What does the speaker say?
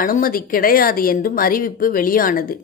அனுமதி கிடையாது என்றும் அறிவிப்பு வெளியானது.